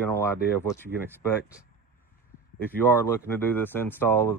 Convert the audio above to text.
General idea of what you can expect if you are looking to do this install.